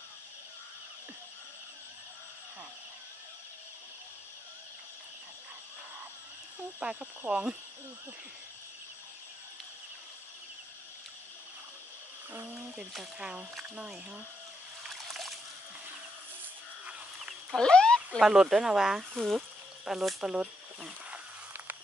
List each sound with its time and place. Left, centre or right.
6.8 s speech: right
12.3 s a sound: right
13.2 s speech: centre
14.9 s trickle: centre
17.6 s speech: centre
18.2 s speech: centre
19.1 s speech: centre
19.8 s speech: centre